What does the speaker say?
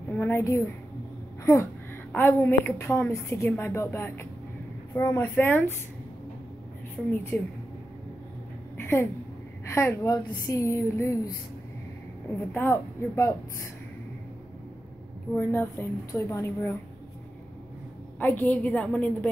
And when I do, I will make a promise to get my belt back. For all my fans, and for me too. And I'd love to see you lose without your belts. You are nothing, Toy Bonnie Bro. I gave you that Money in the Bank.